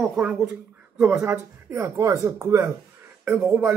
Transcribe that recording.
Khona ukuthi kuzoba sengathi iyagoa sekuqhubeka emva kokuba.